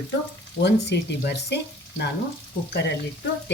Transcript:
ಒಂದು ಸೀಟಿ ಬರೆಸಿ ನಾನು ಕುಕ್ಕರಲ್ಲಿಟ್ಟು.